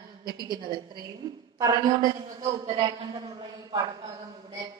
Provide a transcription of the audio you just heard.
ലഭിക്കുന്നത്. ഇത്രയും പറഞ്ഞുകൊണ്ട് നിങ്ങൾക്ക് ഉത്തരാഖണ്ഡ് എന്നുള്ള ഈ പാഠഭാഗം ഇവിടെ.